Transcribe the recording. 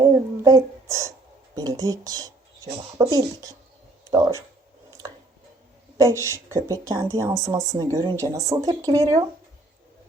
Evet. Bildik. Cevabı bildik. Doğru. 5. Köpek kendi yansımasını görünce nasıl tepki veriyor?